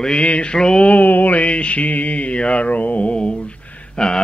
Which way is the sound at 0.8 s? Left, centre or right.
Left.